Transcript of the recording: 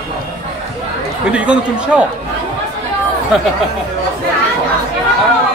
근데 이거는 좀 쉬어.